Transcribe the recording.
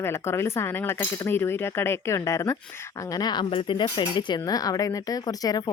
വിലക്കുറവിൽ സാധനങ്ങളൊക്കെ കിട്ടുന്ന 20 രൂപ കടയൊക്കെ ഉണ്ടായിരുന്നു. അങ്ങനെ അമ്പലത്തിന്റെ ഫ്രണ്ടിൽ ചെന്ന് അവിടെ നിന്നിട്ട് കുറച്ച് നേരം.